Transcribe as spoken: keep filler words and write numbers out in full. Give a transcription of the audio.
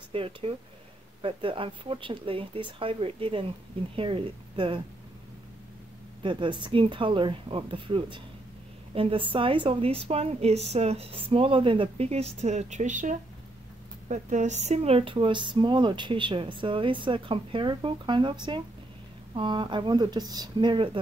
There too, but uh, unfortunately this hybrid didn't inherit the, the, the skin color of the fruit. And the size of this one is uh, smaller than the biggest uh, Trisha, but uh, similar to a smaller Trisha, so it's a comparable kind of thing. Uh, I want to just measure the